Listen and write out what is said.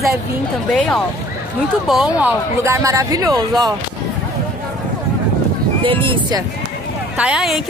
Quiser vir também, ó. Muito bom, ó. Lugar maravilhoso, ó. Delícia. Itanhaém.